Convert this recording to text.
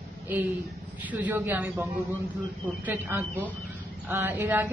এই সুযোগে আমি বঙ্গবন্ধুর পোর্ট্রেট আঁকবো। এর আগে।